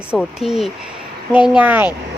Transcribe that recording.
สูตรที่ ง่ายๆ